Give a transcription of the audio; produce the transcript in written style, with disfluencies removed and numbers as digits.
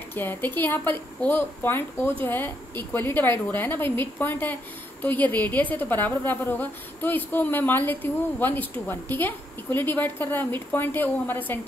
किया है। देखिए यहाँ पर ओ पॉइंट ओ जो है इक्वली डिवाइड हो रहा है ना भाई, मिड पॉइंट है तो ये रेडियस है तो बराबर बराबर होगा, तो इसको मैं मान लेती हूँ 1:1, ठीक है। इक्वली डिवाइड कर रहा है, मिड पॉइंट है वो हमारा।